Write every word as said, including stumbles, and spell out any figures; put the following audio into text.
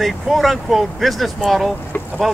A quote-unquote business model about.